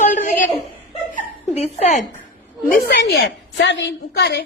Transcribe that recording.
சொல்றது கேக்க. Listen, listen here. Savin, உட்காரு.